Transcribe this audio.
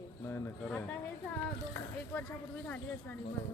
नाही नाही, खरं आहे. आता हे 2-1 वर्षापूर्वी झाली असणार ही.